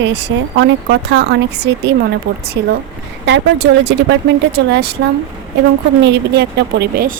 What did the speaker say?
এসে অনেক কথা, অনেক স্মৃতি মনে পড়ছিল। তারপর জুলজি ডিপার্টমেন্টে চলে আসলাম এবং খুব নিরিবিলি একটা পরিবেশ।